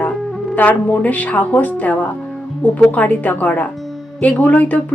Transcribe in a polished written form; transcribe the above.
তার মনে সাহস দেওয়া, উপকারিতা করা, এগুলোই তো।